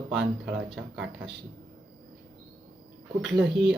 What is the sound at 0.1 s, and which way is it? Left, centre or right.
Speech, right.